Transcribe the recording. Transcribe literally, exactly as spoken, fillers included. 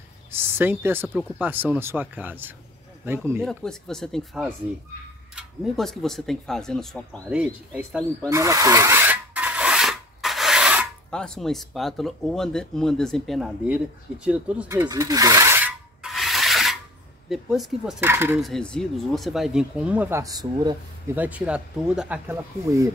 Sem ter essa preocupação na sua casa. Vem comigo. A primeira coisa que você tem que fazer, a primeira coisa que você tem que fazer na sua parede é estar limpando ela toda. Passa uma espátula ou uma desempenadeira e tira todos os resíduos dela. Depois que você tirou os resíduos, você vai vir com uma vassoura e vai tirar toda aquela poeira.